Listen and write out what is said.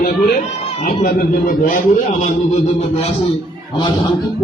করে আপনাদের জন্য দোয়া করে, আমার নিজের জন্য দোয়া। আমার সংক্ষিপ্ত।